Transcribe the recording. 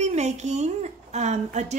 Making a